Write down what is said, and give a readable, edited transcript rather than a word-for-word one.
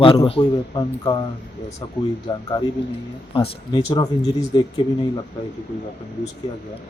अभी तक कोई वेपन का ऐसा कोई जानकारी भी नहीं है। हाँ sir. Nature of injuries देख के भी नहीं लगता है कि कोई वेपन यूज़ किया गया।